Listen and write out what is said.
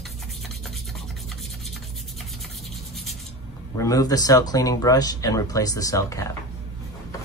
Remove the cell cleaning brush and replace the cell cap.